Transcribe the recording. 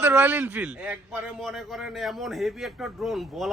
Royal Enfield. একবারে মনে করেন এমন হেভি একটা ড্রোন বলা।